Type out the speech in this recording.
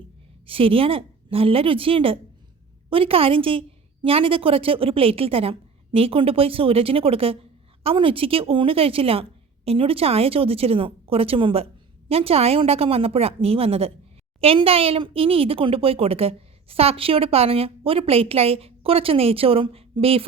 ശരിയാണ്, നല്ല രുചിയുണ്ട്. ഒരു കാര്യം ചെയ്, ഞാനിത് കുറച്ച് ഒരു പ്ലേറ്റിൽ തരാം. നീ കൊണ്ടുപോയി സൂരജിന് കൊടുക്ക്. അവൻ ഉച്ചയ്ക്ക് ഊണ് കഴിച്ചില്ല. എന്നോട് ചായ ചോദിച്ചിരുന്നു കുറച്ചു മുമ്പ്. ഞാൻ ചായ ഉണ്ടാക്കാൻ വന്നപ്പോഴാണ് നീ വന്നത്. എന്തായാലും ഇനി ഇത് കൊണ്ടുപോയി കൊടുക്ക്. സാക്ഷിയോട് പറഞ്ഞ് ഒരു പ്ലേറ്റിലായി കുറച്ച് നെയ്ച്ചോറും ബീഫ്.